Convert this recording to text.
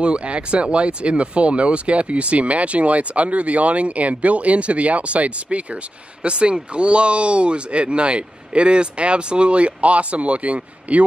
Blue accent lights in the full nose cap. You see matching lights under the awning and built into the outside speakers. This thing glows at night. It is absolutely awesome looking. You